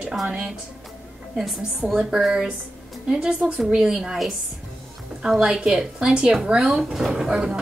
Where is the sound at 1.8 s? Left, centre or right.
Centre.